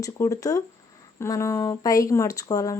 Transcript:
కుడుతూ మనం పైకి మడుచుకోవాలి.